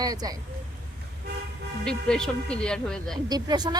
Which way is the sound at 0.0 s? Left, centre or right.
Centre.